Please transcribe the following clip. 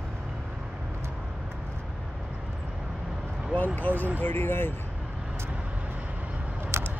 1039.